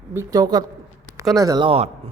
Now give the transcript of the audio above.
บิ๊กโจ๊ก ก็น่าจะรอด